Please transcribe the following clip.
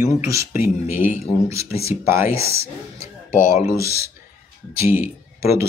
Um dos principais polos de produção.